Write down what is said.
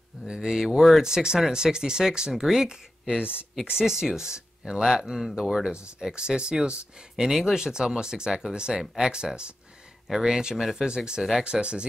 The word 666 in Greek is exitius. In Latin, the word is excessius. In English, it's almost exactly the same, excess. Every ancient metaphysics said excess is